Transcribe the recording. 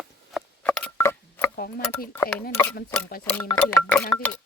ของมาที่ไอ้นั่นมันส่งไปรษณีย์มาทีหลังทั้งที่